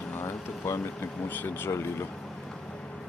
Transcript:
А это памятник Мусе Джалилю.